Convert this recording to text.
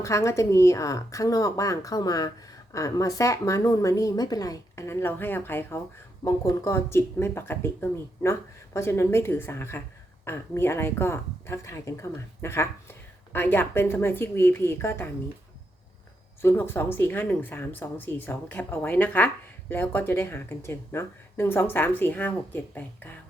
ครั้งก็จะมีข้างนอกบ้างเข้ามา มาแซะมานู่นมานี่ไม่เป็นไร อันนั้นเราให้อภัยเขาบางคนก็จิตไม่ปกติก็มีเนาะเพราะฉะนั้นไม่ถือสาค่ะ มีอะไรก็ทักทายกันเข้ามานะคะ อยากเป็นสมาชิก VIP ก็ตามนี้ 0624513242 แคปเอาไว้นะคะ แล้วก็จะได้หากันเจอเนาะ123456789